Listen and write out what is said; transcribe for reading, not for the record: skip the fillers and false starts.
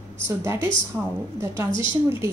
So that is how the transition will take.